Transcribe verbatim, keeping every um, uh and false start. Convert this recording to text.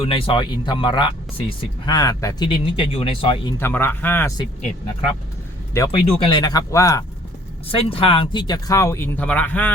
ในซอยอินธรรมระ สี่สิบห้า แต่ที่ดินนี้จะอยู่ในซอยอินธรรมระ ห้าสิบเอ็ด นะครับ เดี๋ยวไปดูกันเลยนะครับว่า เส้นทางที่จะเข้าอินธรรมระ